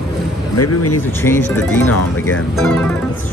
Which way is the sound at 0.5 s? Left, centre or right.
Left.